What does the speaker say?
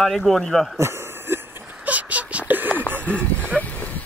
Allez go, on y va.